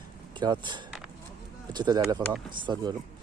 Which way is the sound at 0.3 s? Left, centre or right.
Centre.